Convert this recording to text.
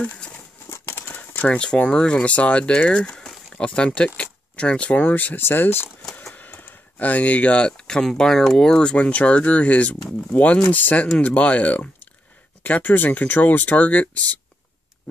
Transformers on the side there. Authentic Transformers, it says. And you got Combiner Wars Windcharger, his one sentence bio. Captures and controls targets.